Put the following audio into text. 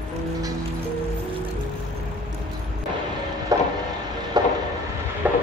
(no speech)